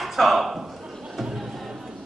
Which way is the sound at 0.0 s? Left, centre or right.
Centre.